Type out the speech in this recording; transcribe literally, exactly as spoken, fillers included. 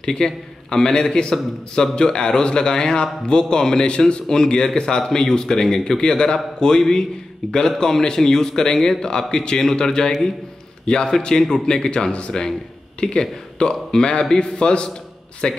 ठीक है। अब मैंने देखिए सब सब जो एरोज लगाए हैं, आप वो कॉम्बिनेशंस उन गियर के साथ में यूज़ करेंगे, क्योंकि अगर आप कोई भी गलत कॉम्बिनेशन यूज़ करेंगे तो आपकी चेन उतर जाएगी या फिर चेन टूटने के चांसेस रहेंगे, ठीक है। तो मैं अभी फर्स्ट सेकंड।